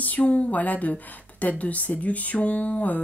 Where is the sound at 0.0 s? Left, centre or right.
Left.